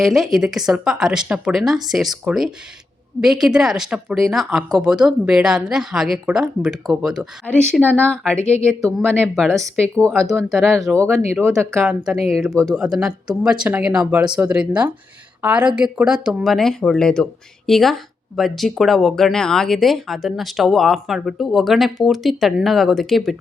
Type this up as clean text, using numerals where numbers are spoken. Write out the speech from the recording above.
ಮೇಲೆ ಇದಕ್ಕೆ ಸ್ವಲ್ಪ ಅರಿಶಿನ ಪುಡಿನ ಸೇರಿಸ್ಕೊಳ್ಳಿ. ಬೇಕಿದ್ದರೆ ಅರಿಶಿನ ಪುಡಿನ ಹಾಕ್ಕೋಬೋದು, ಬೇಡ ಅಂದರೆ ಹಾಗೆ ಕೂಡ ಬಿಟ್ಕೋಬೋದು. ಅರಿಶಿಣನ ಅಡುಗೆಗೆ ತುಂಬಾ ಬಳಸಬೇಕು. ಅದು ಒಂಥರ ರೋಗ ನಿರೋಧಕ ಅಂತಲೇ ಹೇಳ್ಬೋದು. ಅದನ್ನು ತುಂಬ ಚೆನ್ನಾಗಿ ನಾವು ಬಳಸೋದ್ರಿಂದ ಆರೋಗ್ಯಕ್ಕೆ ಕೂಡ ತುಂಬಾ ಒಳ್ಳೆಯದು. ಈಗ ಬಜ್ಜಿ ಕೂಡ ಒಗ್ಗರಣೆ ಆಗಿದೆ. ಅದನ್ನು ಸ್ಟವ್ ಆಫ್ ಮಾಡಿಬಿಟ್ಟು ಒಗ್ಗರಣೆ ಪೂರ್ತಿ ತಣ್ಣಗಾಗೋದಕ್ಕೆ.